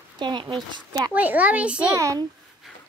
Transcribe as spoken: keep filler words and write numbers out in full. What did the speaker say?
Then it makes that. Wait, let me And see. Then.